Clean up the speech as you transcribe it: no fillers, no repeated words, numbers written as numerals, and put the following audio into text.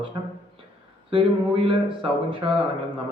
പ്രശ്നം. സോ ഈ മൂവിയിൽ സൗബിൻ ഷാ ആണെങ്കിലും.